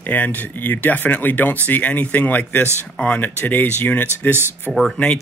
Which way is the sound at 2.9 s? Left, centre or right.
Left.